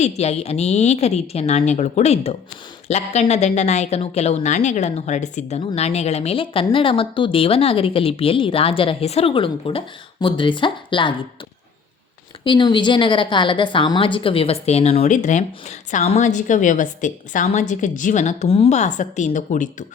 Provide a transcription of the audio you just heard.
ರೀತಿಯಾಗಿ ಅನೇಕ ರೀತಿಯ ನಾಣ್ಯಗಳು ಕೂಡ ಇದ್ದವು. ಲಕ್ಕಣ್ಣ ದಂಡನಾಯಕನು ಕೆಲವು ನಾಣ್ಯಗಳನ್ನು ಹೊರಡಿಸಿದ್ದನು. ನಾಣ್ಯಗಳ ಮೇಲೆ ಕನ್ನಡ ಮತ್ತು ದೇವನಾಗರಿಕ ಲಿಪಿಯಲ್ಲಿ ರಾಜರ ಹೆಸರುಗಳನ್ನು ಕೂಡ ಮುದ್ರಿಸಲಾಗಿತ್ತು. ಇನ್ನು ವಿಜಯನಗರ ಕಾಲದ ಸಾಮಾಜಿಕ ವ್ಯವಸ್ಥೆಯನ್ನು ನೋಡಿದರೆ, ಸಾಮಾಜಿಕ ವ್ಯವಸ್ಥೆ, ಸಾಮಾಜಿಕ ಜೀವನ ತುಂಬ ಆಸಕ್ತಿಯಿಂದ ಕೂಡಿತ್ತು.